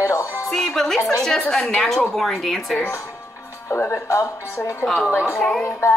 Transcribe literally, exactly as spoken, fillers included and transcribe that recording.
See, but Lisa's just, just a natural born dancer. A little bit up so you can oh, do like okay. more lean back.